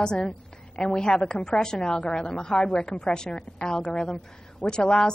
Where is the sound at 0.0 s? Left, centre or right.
Centre.